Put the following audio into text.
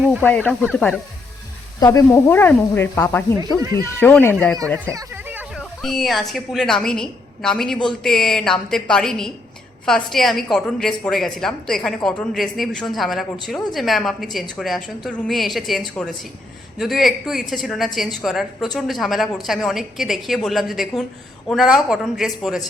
উপায় এটা হতে পারে। তবে মোহর আর মোহরের পাপা কিন্তু ভীষণ এনজয় করেছে। আমি আজকে পুলে নামিনি, নামিনি বলতে নামতে পারিনি। ফার্স্টে আমি কটন ড্রেস পরে গেছিলাম, তো এখানে কটন ড্রেস নিয়ে ভীষণ ঝামেলা করছিল যে ম্যাম আপনি চেঞ্জ করে আসুন। তো রুমে এসে চেঞ্জ করেছি, যদিও একটু ইচ্ছে ছিল না চেঞ্জ করার, প্রচণ্ড ঝামেলা করছে। আমি অনেককে দেখিয়ে বললাম যে দেখুন ওনারাও কটন ড্রেস পরেছে।